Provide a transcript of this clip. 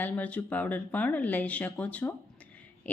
લાલ મરચું પાવડર પણ લઈ શકો છો.